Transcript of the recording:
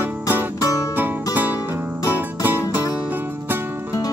(no speech)